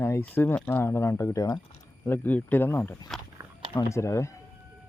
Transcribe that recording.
Nice നാടനാണ് കേട്ടോ കിട്ടിയാണ്. നല്ല കിട്ടില്ലെന്നാണ് മനസ്സിലാവേ.